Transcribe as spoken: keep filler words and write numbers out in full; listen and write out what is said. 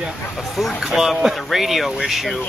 A food club with a radio issue.